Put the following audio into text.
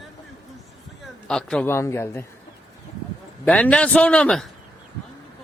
Akrabam geldi. Benden sonra mı?